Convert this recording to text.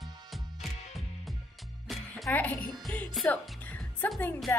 Alright, so something that